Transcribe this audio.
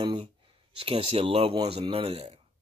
Me? She can't see her loved ones or none of that.